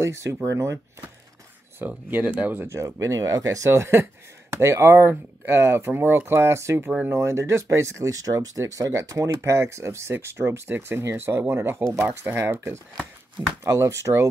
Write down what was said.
Super annoying. So, get it? That was a joke. But anyway, okay, so they are from World Class, super annoying. They're just basically strobe sticks. So I got 20 packs of 6 strobe sticks in here. So I wanted a whole box to have because I love strobe.